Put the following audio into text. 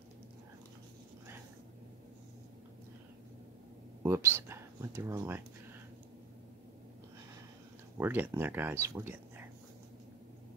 Whoops, went the wrong way. We're getting there, guys. We're getting there.